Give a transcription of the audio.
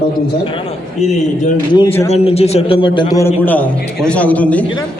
అవుతుంది సార్. ఇది జూన్ 2 నుంచి సెప్టెంబర్ 10 వరకు కూడా కొనసాగుతుంది.